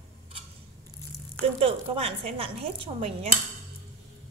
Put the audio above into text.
Tương tự các bạn sẽ nặn hết cho mình nhé.